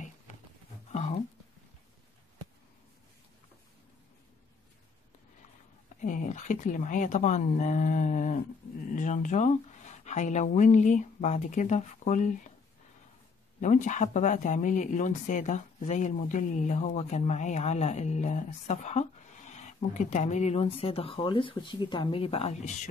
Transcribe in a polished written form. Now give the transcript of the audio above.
اهو. الخيط اللي معايا طبعا جنجا هيلون لي بعد كده في كل. لو انت حابة بقى تعملي لون ساده زي الموديل اللي هو كان معايا على الصفحة، ممكن تعملي لون ساده خالص وتيجي تعملي بقى.